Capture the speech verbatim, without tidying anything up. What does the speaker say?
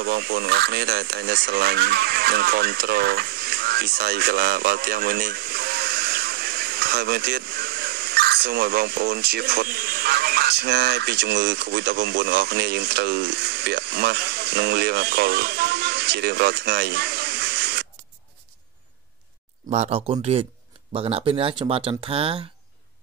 បងប្អូនទាំងអស់គ្នាដែលតែងតែស្រឡាញ់និងគាំទ្រវិស័យកីឡាបាល់ទះមួយនេះហើយមួយទៀតសូមឲ្យបងប្អូនជៀសផុតឆ្ងាយពីជំងឺកូវីដដប់ប្រាំបួនទាំងអស់គ្នាយើងត្រូវពាក់ម៉ាស់និងលាងអាល់កុលជារៀងរាល់ថ្ងៃ។ បាទអរគុណរាជ។ បាទគណៈពេលនេះខ្ញុំបាទចន្ទថា។